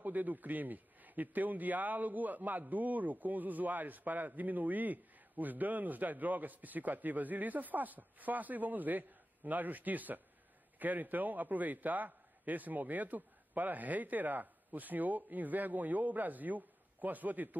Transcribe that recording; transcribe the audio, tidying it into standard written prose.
Poder do crime e ter um diálogo maduro com os usuários para diminuir os danos das drogas psicoativas ilícitas, faça, faça e vamos ver na justiça. Quero então aproveitar esse momento para reiterar: o senhor envergonhou o Brasil com a sua atitude.